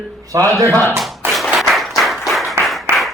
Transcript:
Shah Jahan.